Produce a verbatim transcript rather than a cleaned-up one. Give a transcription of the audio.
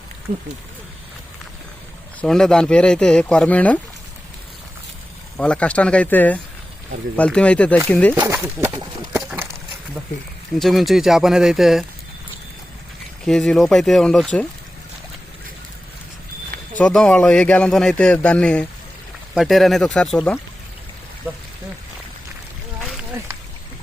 చూడండి, దాని పేరు అయితే కొరమీను. వాళ్ళ కష్టానికైతే ఫలితం అయితే దక్కింది. ఇంచుమించు ఈ చేప అనేది అయితే కేజీ లోపు అయితే ఉండొచ్చు. చూద్దాం వాళ్ళు ఏ గేలంతోనైతే దాన్ని పట్టారు అనేది ఒకసారి చూద్దాం.